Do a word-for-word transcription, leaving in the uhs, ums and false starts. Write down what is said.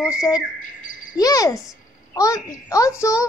Said, "Yes, also.